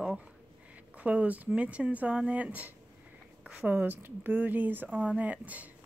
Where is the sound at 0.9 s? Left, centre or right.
Right.